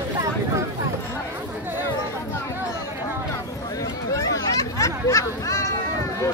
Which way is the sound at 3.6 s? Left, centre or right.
Left.